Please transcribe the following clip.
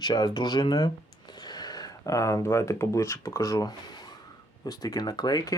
Чаю з дружиною. Давайте поближче покажу ось такі наклейки.